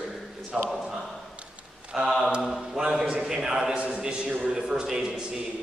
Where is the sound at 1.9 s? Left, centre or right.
Centre.